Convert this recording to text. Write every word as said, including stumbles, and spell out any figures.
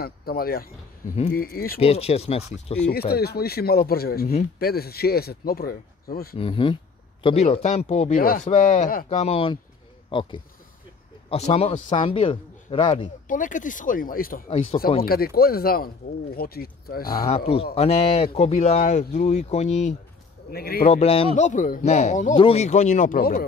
Tamo ja. Mhm. I išmo, pet šest mesec, to super. i isto smo išli malo brže već. Mhm. pedeset, šezdeset, no problem. Razumeš? Mhm. To bilo tempo, bilo Ja, ja. sve, Come on. Ok. A samo, sam bil radi? Ponekad i s konjima, isto. A isto konji. Samo kad je konj zraven, u, hoće ići. Aha, plus. A ne kobila, drugi konji, Ne griže. problem? No problem. Ne, No, no problem. drugi konji no problem. No.